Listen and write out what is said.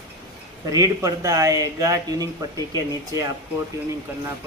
Read पर्दा आएगा tuning पट्टी के नीचे, आपको ट्यूनिंग करना।